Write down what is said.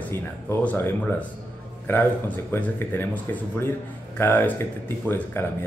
Todos sabemos las graves consecuencias que tenemos que sufrir cada vez que este tipo de calamidades.